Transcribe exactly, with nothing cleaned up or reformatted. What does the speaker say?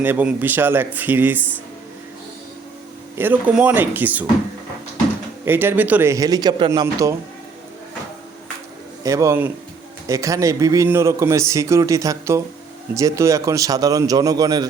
এবং বিশাল এক ফ্রিজ, এরকম অনেক কিছু। এইটার ভিতরে হেলিকপ্টার নামতো এবং এখানে বিভিন্ন রকমের সিকিউরিটি থাকতো। যেহেতু এখন সাধারণ জনগণের।